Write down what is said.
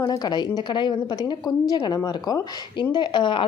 கடாய். இந்த கடாய் வந்து பார்த்திங்கன்னா கொஞ்சம் கனமாக இருக்கும். இந்த.